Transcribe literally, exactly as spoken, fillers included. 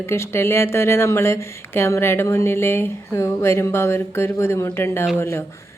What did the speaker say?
ഇഷ്ടമില്ലാത്തവരെ നമ്മൾ ക്യാമറയുടെ മുന്നിൽ വരുമ്പോൾ അവർക്കൊരു ബുദ്ധിമുട്ടുണ്ടാവുമല്ലോ.